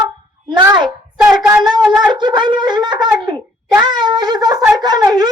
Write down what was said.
नाही. सरकारनं लाडकी बहीण योजना काढली, त्याऐवजी जर सरकारनं ही